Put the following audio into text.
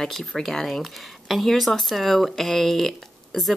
I keep forgetting. And here's also a zip.